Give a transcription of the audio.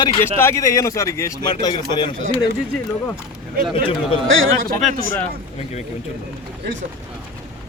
Sir, ಈಗ ಎಷ್ಟಾಗಿದೆ ಏನು ಸರ್? ಈಗ ಎಷ್ಟು ಮಾಡ್ತಾ ಇದ್ರಿ ಸರ್, ಏನು ಸರ್? ವೆಂಕಿ, ವೆಂಕಿ, ಒಂಚೂರು. ಹೇಳಿ ಸರ್.